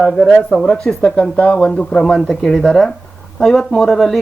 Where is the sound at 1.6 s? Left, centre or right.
Centre.